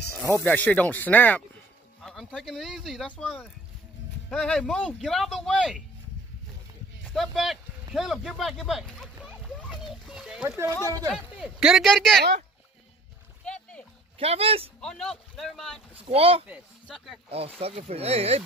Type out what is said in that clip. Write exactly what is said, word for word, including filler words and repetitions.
I hope that shit don't snap. I'm taking it easy. That's why. Hey, hey, move. Get out of the way. Step back. Caleb, get back, get back. Right there, right there, right there. Get it, get it, get it. Huh? Catfish. Catfish? Oh, no. Never mind. Squaw? Sucker. Oh, suckerfish. Hey, hey.